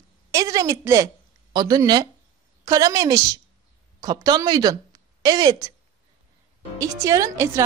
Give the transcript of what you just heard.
Edremitli. Adın ne? Karamemiş. Kaptan mıydın? Evet. İhtiyarın etrafı.